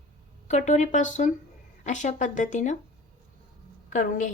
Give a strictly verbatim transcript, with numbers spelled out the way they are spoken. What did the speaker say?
कटोरीपासून अशा पद्धतीनं करून घ्यायचं.